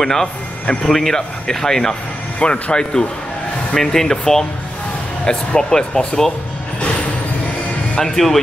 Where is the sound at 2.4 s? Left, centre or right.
Left.